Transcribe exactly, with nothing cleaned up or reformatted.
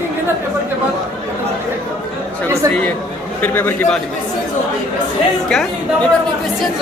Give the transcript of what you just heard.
चलो सही है, फिर पेपर के बाद में क्या?